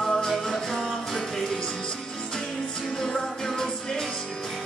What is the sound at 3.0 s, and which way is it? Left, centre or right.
Music, centre.